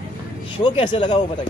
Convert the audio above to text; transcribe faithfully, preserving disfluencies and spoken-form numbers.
Show कैसे लगा वो बताइए।